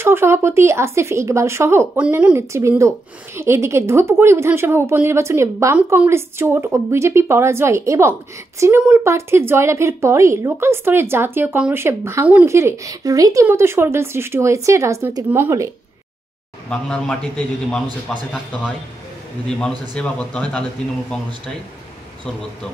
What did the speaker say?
সহসভাপতি আসিফ ইকবাল সহ অন্যান্য নেতৃবৃন্দ। এদিকে ধূপগুড়ি বিধানসভা উপনির্বাচনে বাম কংগ্রেস জোট ও বিজেপি পরাজয় এবং তৃণমূল প্রার্থীর জয়লাভের পরই লোকাল স্তরে জাতীয় কংগ্রেসের ভাঙন ঘিরে রীতিমতো শোরগোল সৃষ্টি হয়েছে রাজনৈতিক মহলে। বাংলার মাটিতে যদি মানুষের পাশে থাকতে হয়, যদি মানুষের সেবা করতে হয়, তাহলে তৃণমূল কংগ্রেসটাই সর্বোত্তম।